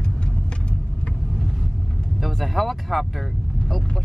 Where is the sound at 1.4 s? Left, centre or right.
Centre.